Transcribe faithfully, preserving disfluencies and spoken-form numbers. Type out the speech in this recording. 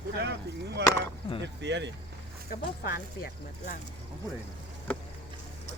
กูได้ถึงว่าเฮ็ดเสียนี่ ก็บ่ฝานเปียกหมดลัง ของผู้ใด